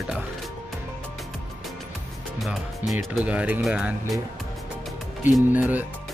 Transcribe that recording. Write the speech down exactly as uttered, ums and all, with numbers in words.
കേട്ടോ. എന്താ മീറ്റർ കാര്യങ്ങൾ, ഹാൻഡിൽ, ഇന്നർ.